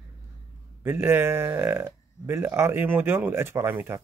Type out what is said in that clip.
بال RE model وال H parameter.